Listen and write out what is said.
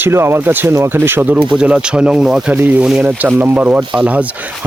ছিল আমার কাছে নোয়াখালী সদর উপজেলা 6 নং নোয়াখালী ইউনিয়নের 4 নম্বর ওয়ার্ড আলহাজ।